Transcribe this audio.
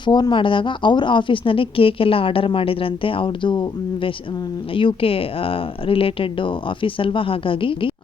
Phone ಮಾಡಿದಾಗ ಅವ್ರ ಆಫೀಸ್ನಲ್ಲಿ ಕೇಕೆಲ್ಲ ಆರ್ಡರ್ ಮಾಡಿದ್ರಂತೆ. ಅವ್ರದ್ದು UK related office ಅಲ್ವಾ, ಹಾಗಾಗಿ.